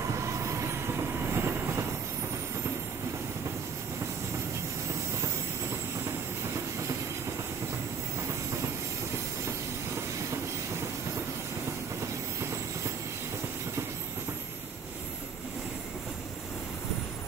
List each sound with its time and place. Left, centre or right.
0.1 s train: right